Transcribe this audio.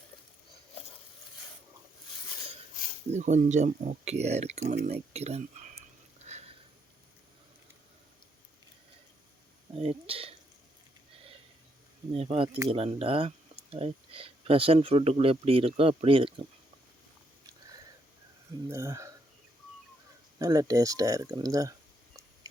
இது கொஞ்சம் ஓகேயா இருக்கும்னு நினைக்கிறேன். ரைட், இங்கே பார்த்தீங்களாண்டா? ரைட், ஃபேஷன் ஃப்ரூட்டுக்குள்ளே எப்படி இருக்கோ அப்படி இருக்கும். இந்த நல்ல டேஸ்ட்டாக இருக்கும். இந்த.